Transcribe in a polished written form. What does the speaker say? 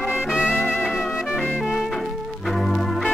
(no speech)